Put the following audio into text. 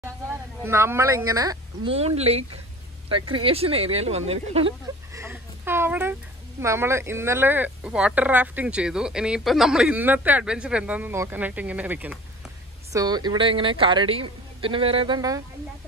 നമ്മളിങ്ങനെ മൂൺ ലേക്ക് റെക്രിയേഷൻ ഏരിയയിൽ വന്നിരിക്കുകയാണ്. അവിടെ നമ്മൾ ഇന്നലെ വാട്ടർ റാഫ്റ്റിംഗ് ചെയ്തു. ഇനിയിപ്പോൾ നമ്മൾ ഇന്നത്തെ അഡ്വഞ്ചർ എന്താണെന്ന് നോക്കാനായിട്ട് ഇങ്ങനെ ഇരിക്കുന്നു. സോ ഇവിടെ ഇങ്ങനെ കരടിയും പിന്നെ വേറെ ഏതാണ്ടാ?